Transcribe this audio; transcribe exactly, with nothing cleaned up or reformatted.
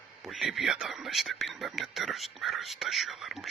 Bu Libya'dan işte bilmem ne terörist merörist taşıyorlarmış.